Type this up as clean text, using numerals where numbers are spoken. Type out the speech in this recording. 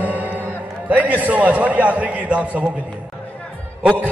Thank you so much. और ये आखिरी गीत आप सबों के लिए।